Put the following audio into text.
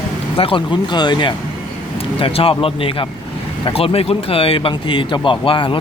ถ้าคนคุ้นเคยเนี่ย จะชอบรสนี้ครับ แต่คนไม่คุ้นเคยบางทีจะบอกว่ารส